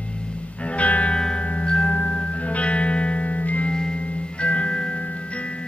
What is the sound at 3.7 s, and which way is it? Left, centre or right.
Music, left.